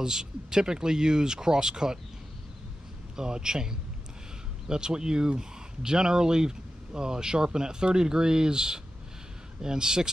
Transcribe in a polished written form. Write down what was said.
Typically use crosscut chain. That's what you generally sharpen at 30 degrees and 60.